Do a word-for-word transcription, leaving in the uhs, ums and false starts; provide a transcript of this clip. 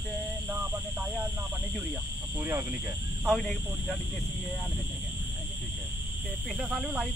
ते ना पाने डाया, ना पाने यूरिया। पूरी ऑर्गेनिक है। ऑर्गेनिक पूरी साढ़ी देसी हैल कन्नै गै। ठीक है। ते पिछले साल बी लाई।